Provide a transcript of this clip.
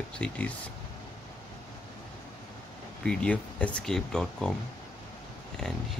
Website is pdfescape.com, and